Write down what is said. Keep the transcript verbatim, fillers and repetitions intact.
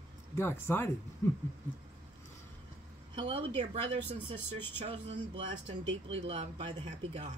Got excited. Hello, dear brothers and sisters, chosen, blessed, and deeply loved by the happy God.